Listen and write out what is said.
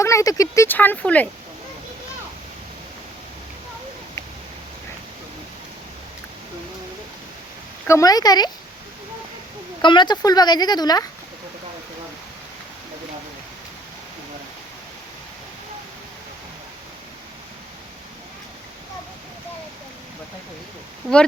बघ ना, इथं किती छान फुल आहे. कमळ आहे का रे? कमळाचं फुल बघायचं का तुला? वर.